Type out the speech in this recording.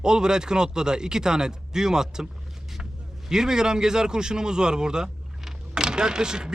Albright Knot'la da iki tane düğüm attım. 20 gram gezer kurşunumuz var burada. Yaklaşık.